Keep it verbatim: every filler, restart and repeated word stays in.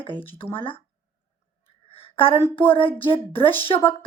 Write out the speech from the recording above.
का याची तुम्हाला? कारण पोरं जे दृश्य बघतात.